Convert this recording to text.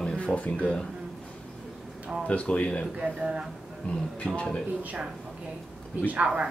And forefinger. Just go in and together lah. Pinch like that. Pinch, okay. Pinch out, right?